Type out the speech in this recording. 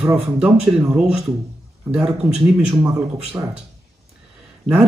Mevrouw Van Dam zit in een rolstoel en daardoor komt ze niet meer zo makkelijk op straat. Na